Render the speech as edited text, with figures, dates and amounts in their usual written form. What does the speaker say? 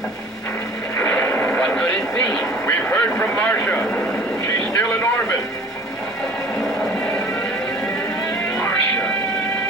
What could it be? We've heard from Marcia. She's still in orbit. Marcia.